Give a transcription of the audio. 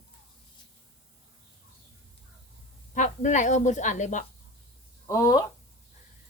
พักมันไหลเออมืออันเลยบ่ เออ